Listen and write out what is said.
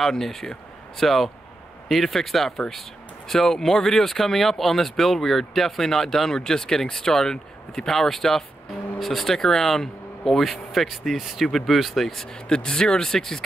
An issue. So need to fix that first. So more videos coming up on this build. We are definitely not done. We're just getting started with the power stuff. So stick around while we fix these stupid boost leaks. The 0 to 60 is